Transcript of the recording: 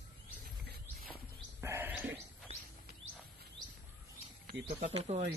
Dito ka, Totoy.